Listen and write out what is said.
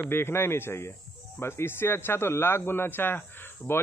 देखना ही नहीं चाहिए। बस इससे अच्छा तो लाख गुना अच्छा है।